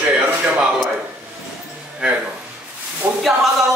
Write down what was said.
Haz un llamado ahí. Germán. Un llamado a